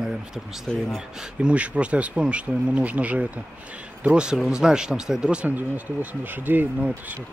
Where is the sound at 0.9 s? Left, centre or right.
Centre.